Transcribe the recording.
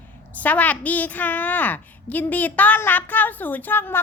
สวัสดีค่ะ ยินดีต้อนรับเข้าสู่ช่องม